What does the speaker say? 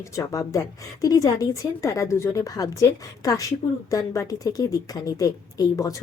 জবাব দেন। তিনি জানিয়েছেন, তারা দুজনে ভাবছেন কাশীপুর উদ্যানবাটি থেকে দীক্ষা নিতে। এই বছর।